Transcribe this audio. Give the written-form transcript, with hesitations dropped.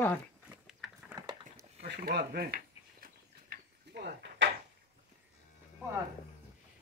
Cachimbado, vem. Bora. Bora.